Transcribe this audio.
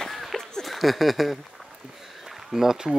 Natur.